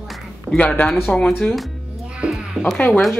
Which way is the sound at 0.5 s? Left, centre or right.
Centre.